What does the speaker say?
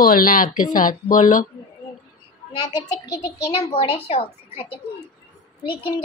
बोलना है आपके साथ, बोलो। मैं चक्की टिक्की ना बड़े शौक से खाती हूँ, लेकिन।